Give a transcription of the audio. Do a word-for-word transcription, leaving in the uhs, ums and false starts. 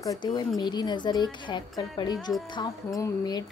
करते हुए मेरी नज़र एक हैक पर पड़ी जो था होम मेड।